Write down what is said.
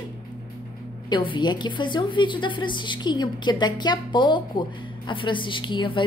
Eu vim aqui fazer um vídeo da Francisquinha, porque daqui a pouco a Francisquinha vai